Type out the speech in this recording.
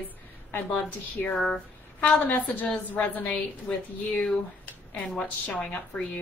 I'd love to hear how the messages resonate with you and what's showing up for you.